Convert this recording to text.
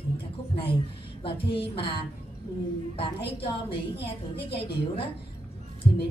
Hiện ca khúc này. Và khi mà bạn ấy cho Mỹ nghe thử cái giai điệu đó thì Mỹ.